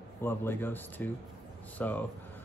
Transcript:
Love Legos too. So.